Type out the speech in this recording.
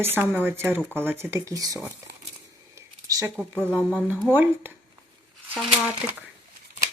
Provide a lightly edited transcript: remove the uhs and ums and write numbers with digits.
Саме оця рукола, це такий сорт. Ще купила мангольд, салатик.